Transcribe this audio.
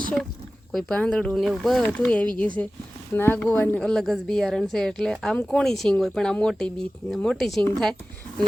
કોઈ પાંદડું ને એવું બધું આવી ગયું છે. અને આ ગુવારનું અલગ જ બિયારણ છે, એટલે આમ કોણી છીંગ હોય પણ આ મોટી છીંગ થાય. અને